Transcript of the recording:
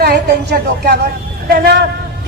आहे त्यांच्या डोक्यावर, त्यांना.